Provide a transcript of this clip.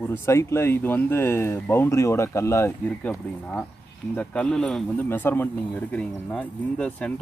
ஒரு சைட்டில் இது வந்து பவுண்ட்ரியோட கல்லாக இருக்குது அப்படின்னா இந்த கல்லில் வந்து மெஷர்மெண்ட் நீங்கள் எடுக்கிறீங்கன்னா இந்த சென்டர்.